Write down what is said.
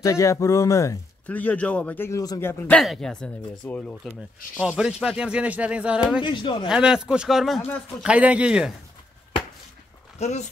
Gapiravermang. Tilga javob aka, bo'lsam gapirmang. Barakasini bersin, o'ylab o'tirmang. Xo'p, birinchi partiyamizga nechta dedingiz, Zahrabek? 15 dona. Hammasi qo'chqormi? Hammasi qo'chqor. Qaydan kelgan? Qirg'iz.